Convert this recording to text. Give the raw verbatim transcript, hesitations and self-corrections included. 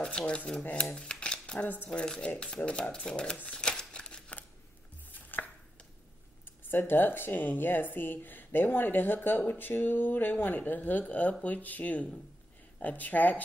Taurus in the past? How does Taurus ex feel about Taurus? Seduction. Yeah, see, they wanted to hook up with you. They wanted to hook up with you. Attraction.